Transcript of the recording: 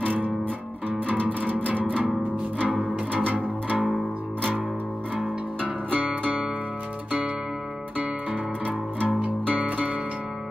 (no speech)